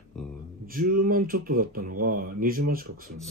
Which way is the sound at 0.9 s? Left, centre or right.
Right.